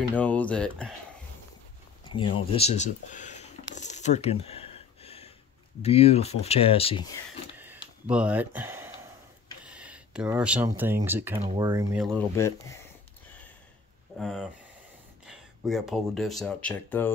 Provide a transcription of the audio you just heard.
Know that, you know, this is a freaking beautiful chassis, but there are some things that kind of worry me a little bit. We got to pull the diffs out, check those.